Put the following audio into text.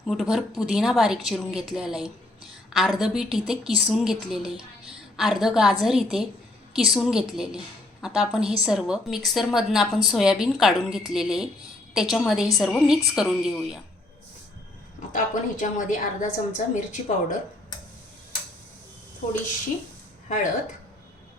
मुठभर पुदिना बारीक चिरून घेतलेला आहे. अर्ध बीट इथे किसून घेतलेले आहे. अर्ध गाजर इथे किसून घेतलेले. आता आपण हे सर्व मिक्सरमधनं आपण सोयाबीन काढून घेतलेले, त्याच्यामध्ये हे सर्व मिक्स करून घेऊया. आता आपण ह्याच्यामध्ये अर्धा चमचा मिरची पावडर, थोडीशी हळद.